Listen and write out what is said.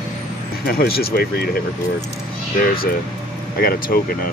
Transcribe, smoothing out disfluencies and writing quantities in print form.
I was just waiting for you to hit record. I got a token.